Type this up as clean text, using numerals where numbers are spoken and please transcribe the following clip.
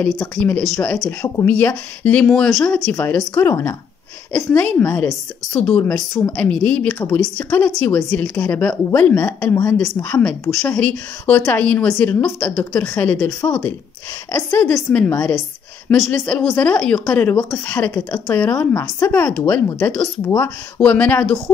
لتقييم الإجراءات الحكومية لمواجهة فيروس كورونا. 2 مارس، صدور مرسوم أميري بقبول استقالة وزير الكهرباء والماء المهندس محمد بوشهري وتعيين وزير النفط الدكتور خالد الفاضل. 6 من مارس، مجلس الوزراء يقرر وقف حركة الطيران مع 7 دول مدة أسبوع ومنع دخول.